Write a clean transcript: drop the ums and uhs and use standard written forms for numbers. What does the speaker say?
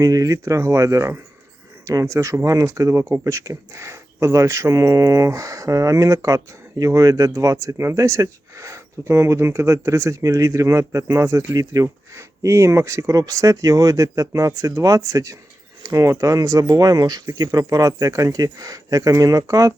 Мл глайдера. Це щоб гарно скидало ковпачки. В подальшому амінокат, його йде 20 на 10. Тобто ми будемо кидати 30 мл на 15 літрів. І Максикроп Сет, його йде 15-20. От, але не забуваємо, що такі препарати, як амінокат,